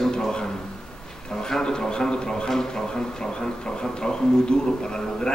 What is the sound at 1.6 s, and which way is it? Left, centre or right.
A man's voice, left.